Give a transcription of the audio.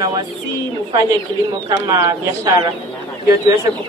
Nawasihi mfanye kilimo kama biashara ndio tuweze.